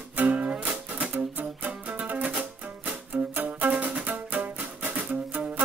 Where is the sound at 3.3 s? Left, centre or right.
Right.